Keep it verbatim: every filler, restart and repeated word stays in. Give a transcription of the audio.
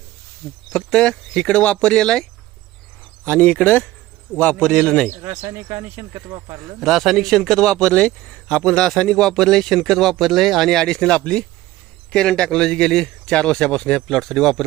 फक्त इकडं वापरलेलं आहे आणि इकडं वापरलेलं नाही. रासायनिक आणि शेणखत वापरलं. रासायनिक शेणखत वापरले आपण, रासायनिक वापरले, शेणखत वापरले आणि ॲडिशनल आपली केरन टेक्नॉलॉजी गेली चार वर्षापासून या प्लॉटसाठी वापर.